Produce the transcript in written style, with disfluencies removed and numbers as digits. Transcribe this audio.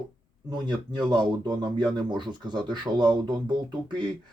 Ну, ні, не Лаудоном, я не можу сказати, що Лаудон був тупий.